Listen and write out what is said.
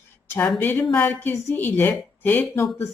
Çemberin merkezi ile teğet noktası